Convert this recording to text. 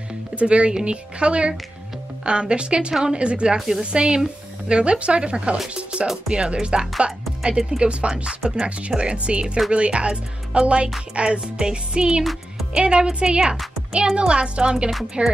It's a very unique color. Their skin tone is exactly the same. Their lips are different colors, so, you know, there's that. But I did think it was fun just to put them next to each other and see if they're really as alike as they seem. And I would say yeah. And the last doll I'm going to compare